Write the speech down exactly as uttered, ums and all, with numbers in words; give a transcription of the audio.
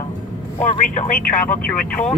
Or recently traveled through a toll.